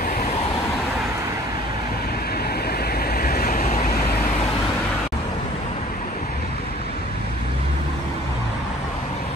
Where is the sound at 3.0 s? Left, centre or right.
Left.